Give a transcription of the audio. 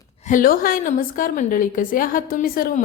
Hello, हाय, नमस्कार मंडळी, कसे आहात तुम्ही सर्व?